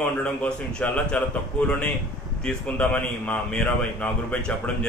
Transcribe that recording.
ఉండడం కోసం ఇన్షాల్లా చాలా తక్కువలోనే తీసుకుందామని మా మీరాబాయి నాగూర్బాయి చెప్పడం.